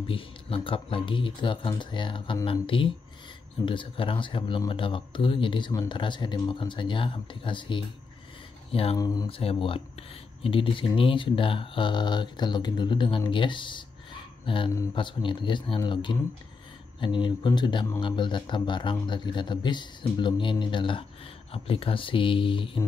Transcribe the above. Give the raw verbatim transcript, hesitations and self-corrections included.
Lebih lengkap lagi itu akan saya akan nanti. Untuk sekarang saya belum ada waktu, jadi sementara saya demokan saja aplikasi yang saya buat. Jadi di sini sudah uh, kita login dulu dengan guest dan passwordnya itu guest dengan login. Dan ini pun sudah mengambil data barang dari database. Sebelumnya ini adalah aplikasi.